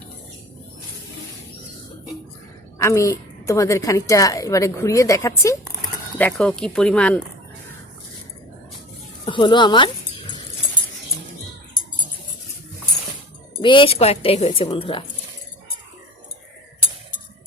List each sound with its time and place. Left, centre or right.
2.7 s a woman's voice: centre
9.2 s dog: centre
13.6 s a woman's voice: centre